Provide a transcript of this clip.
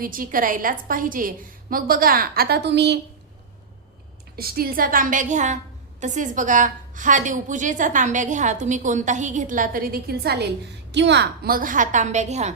करायलाच पाहिजे. मग बघा, आता तुम्ही स्टीलचा तांब्या घ्या, तसेच बघा हा देवपूजेचा तांब्या घ्या, तुम्ही कोणताही घेतला तरी देखील चालेल, किंवा मग हा तांब्या घ्या.